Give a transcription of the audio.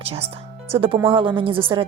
Часто. Це допомагало мені зосередитися.